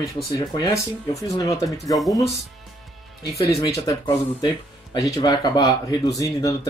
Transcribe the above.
Vocês já conhecem. Eu fiz um levantamento de algumas. Infelizmente, até por causa do tempo, a gente vai acabar reduzindo e dando